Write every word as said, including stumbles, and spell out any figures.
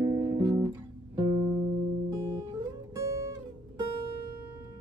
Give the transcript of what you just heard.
(no speech)